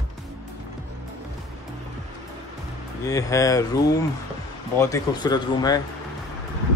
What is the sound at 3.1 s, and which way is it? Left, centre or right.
Speech, centre.